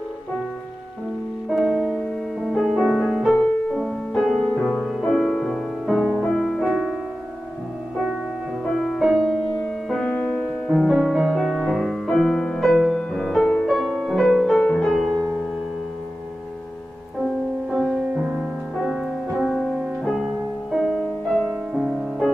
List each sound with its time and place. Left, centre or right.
1.5 s music: centre
8.7 s music: centre
10.7 s music: centre
17.6 s music: centre
18.2 s music: centre
18.8 s music: centre
21.7 s music: centre